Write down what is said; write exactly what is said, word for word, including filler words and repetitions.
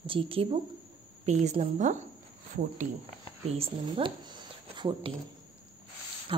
G K book, page number fourteen, page number fourteen.